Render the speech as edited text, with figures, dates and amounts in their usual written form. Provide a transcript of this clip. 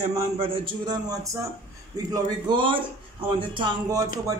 And Brother Jude on WhatsApp. We glory God. I want to thank God for what